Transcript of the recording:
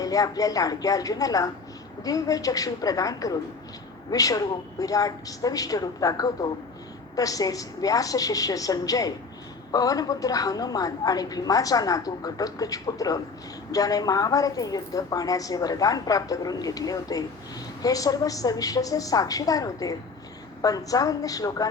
आपल्या लाडक्या अर्जुनाला दिव्य चक्षु प्रदान करून विश्वरूप विराट स्तविष्ट रूप दाखवतो, तसेच व्यास शिष्य संजय, पवनपुत्र हनुमान आणि भीमाचा नातू घटोत्कच पुत्र, ज्याने महाभारत युद्ध पाहण्याचे वरदान प्राप्त करून घेतले होते, हे सर्व सविष्टचे साक्षीदार होते. 55 श्लोकां.